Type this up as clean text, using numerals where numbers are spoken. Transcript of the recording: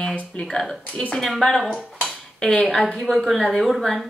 he explicado. Y sin embargo, aquí voy con la de Urban.